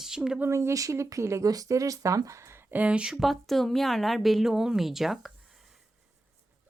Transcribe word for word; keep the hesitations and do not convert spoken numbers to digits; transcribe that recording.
Şimdi bunun yeşil ipiyle gösterirsem şu battığım yerler belli olmayacak.